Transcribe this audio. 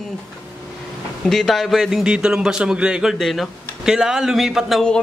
Hindi tayo pwedeng dito lang basta mag-record eh, no? Kailangan lumipat na ho.